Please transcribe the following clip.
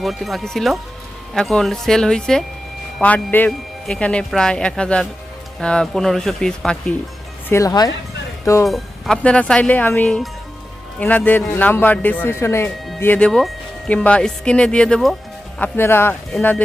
ভর্তি পাখি ছিল, এখন সেল হয়েছে। পার ডে এখানে প্রায় 1000 1500 পিস পাখি সেল হয়। তো আপনারা চাইলে আমি এনাদের নাম্বার ডিসক্রিপশনে দিয়ে দেব কিংবা স্ক্রিনে দিয়ে দেব, আপনারা এনাদের।